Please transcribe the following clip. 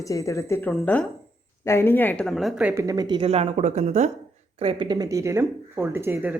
ചെയ്തെടുത്തിട്ടുണ്ട്. ലൈനിങ് ആയിട്ട് നമ്മൾ ക്രേപ്പിന്റെ മെറ്റീരിയലാണ് കൊടുക്കുന്നത്. ക്രേപ്പിന്റെ മെറ്റീരിയലും ഫോൾഡ് ചെയ്തെടുത്തിട്ടുണ്ട്.